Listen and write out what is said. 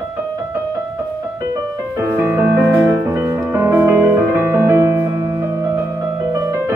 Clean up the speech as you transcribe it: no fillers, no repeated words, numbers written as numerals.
(no speech)